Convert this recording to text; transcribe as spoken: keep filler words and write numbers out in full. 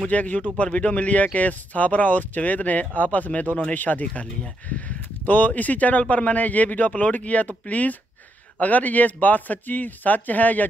मुझे एक यूट्यूब पर वीडियो मिली है कि साबरा और जावेद ने आपस में दोनों ने शादी कर ली है। तो इसी चैनल पर मैंने ये वीडियो अपलोड किया है, तो प्लीज़ अगर ये बात सच्ची सच है या।